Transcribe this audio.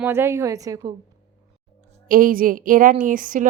মজাই হয়েছে খুব। এই যে এরা নিয়ে এসেছিলো।